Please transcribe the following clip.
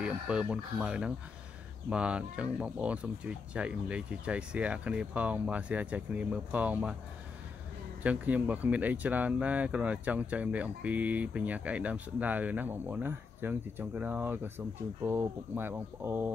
អំពើមុនខ្មៅហ្នឹងបាទ។ អញ្ចឹងបងប្អូនសូមជួយចែករំលែក ជួយចែក share គ្នាផងបាទ share ចែកគ្នាមើលផងបាទ។ អញ្ចឹងខ្ញុំក៏គ្មានអីច្រើនដែរ គ្រាន់តែចង់ចែករំលែកអំពីបញ្ញាក្អែកដើមស្ដៅណាបងប្អូនណា។ អញ្ចឹងជាចុងក្រោយក៏សូមជូនពរពុកម៉ែបងប្អូន។